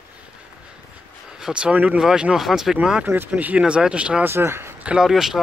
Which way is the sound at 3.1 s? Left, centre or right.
Right.